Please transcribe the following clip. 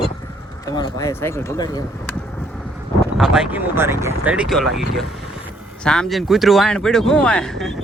તમારા ભાઈએ સાયકલ બગાડી. આ ભાઈ કેમ ઊભા રહી ગયા? તડક્યો લાગી ગયો. સામજીને કૂતરું વાયણ પડ્યું. શું વાય?